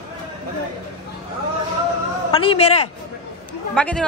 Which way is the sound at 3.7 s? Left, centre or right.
Centre.